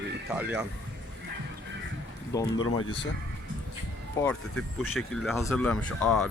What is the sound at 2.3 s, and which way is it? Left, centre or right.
Speech, centre.